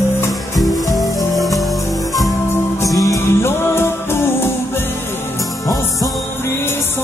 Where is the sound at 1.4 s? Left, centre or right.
Centre.